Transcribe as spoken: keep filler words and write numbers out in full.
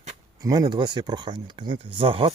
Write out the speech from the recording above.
У мене до вас є прохання. Таке, знаєте, загадка.